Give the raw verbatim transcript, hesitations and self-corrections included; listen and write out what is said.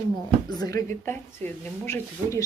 З гравітацією не можуть вирішити.